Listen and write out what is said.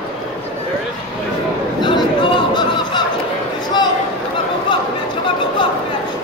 There is a place over.